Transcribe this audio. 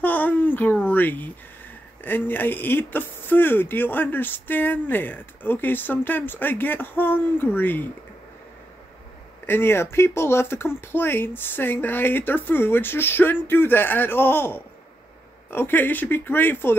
Hungry. And I eat the food. Do you understand that? Okay, sometimes I get hungry. And yeah, people left a complaint saying that I ate their food, which you shouldn't do that at all. Okay, you should be grateful.